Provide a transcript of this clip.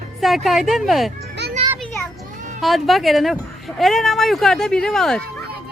Sen kaydın mı? Ben ne yapacağım? Hadi bak Eren'e. Eren ama yukarıda biri var.